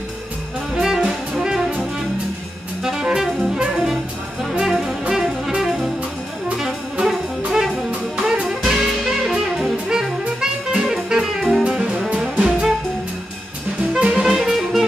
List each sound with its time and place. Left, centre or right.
0.8 s music: centre
2.8 s saxophone: centre
3.5 s brass instrument: centre
4.4 s music: centre
5.0 s saxophone: centre
6.6 s jazz: centre
7.9 s music: centre
13.9 s music: centre
14.2 s music: centre